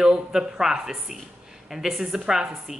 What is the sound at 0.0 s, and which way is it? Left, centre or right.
Speech, centre.